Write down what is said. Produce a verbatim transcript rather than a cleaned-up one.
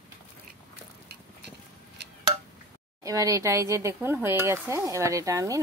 এবার এটা এই যে দেখুন হয়ে গেছে। এবার এটা আমি